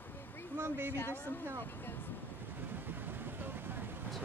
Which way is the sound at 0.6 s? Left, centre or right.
Right.